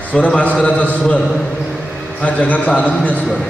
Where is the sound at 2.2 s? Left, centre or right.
Left.